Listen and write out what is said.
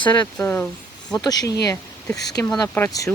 В оточенні тих, з ким вона працює.